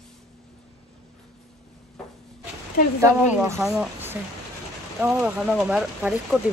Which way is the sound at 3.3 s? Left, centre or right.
Centre.